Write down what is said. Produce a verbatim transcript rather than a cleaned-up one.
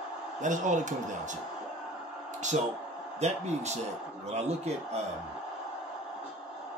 That is all it comes down to. So, that being said, when I look at um,